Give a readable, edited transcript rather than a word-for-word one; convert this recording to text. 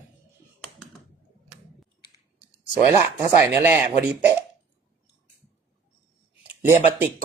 สวยละ ถ้าใส่เนื้อแร่พอดีเป๊ะ เรียนบาติก